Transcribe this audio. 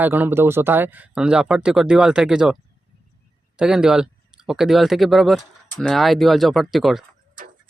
ઘણો બધો ઊંચો થાય. અને જો આ ફરતી કોર દિવાલ થઈ ગઈ, જો થઈ ગઈ ને દિવાલ? ઓકે, દિવાલ થઈ ગઈ બરાબર. અને આ દિવાલ જો ફરતી કોર.